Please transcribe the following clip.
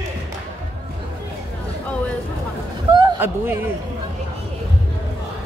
아, 왜 소리가 안 나? 아, 뭐해.